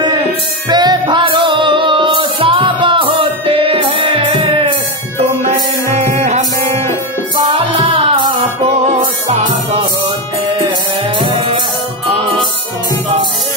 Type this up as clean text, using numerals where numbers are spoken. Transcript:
पे भरोसा बहुत है, तुमने हमें पाला पोसा बहुत है।